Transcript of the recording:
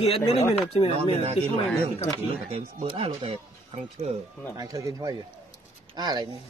គេអត់មានទេមានមាន គេលក់ហ្នឹងគេលក់តែគេស្បឺតអាលក់តែខាងឈើ អញធ្វើគេហុយអាឡៃនេះ។